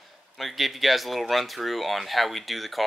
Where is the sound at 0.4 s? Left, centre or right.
Centre.